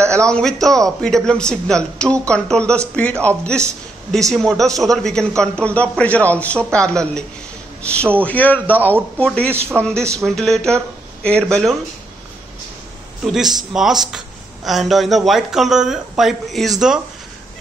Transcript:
Along with the PWM signal to control the speed of this DC motor so that we can control the pressure also parallelly. So here the output is from this ventilator air balloon to this mask, and in the white color pipe is the